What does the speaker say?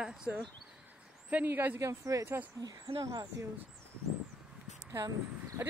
So if any of you guys are going through it, trust me, I know how it feels. I